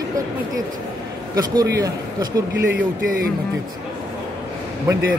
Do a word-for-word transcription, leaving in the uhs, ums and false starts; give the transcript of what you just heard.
Bet matyt, kažkur jie, kažkur giliai jautėjai, matyt, bandė.